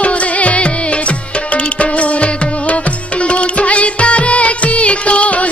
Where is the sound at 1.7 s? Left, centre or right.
Left.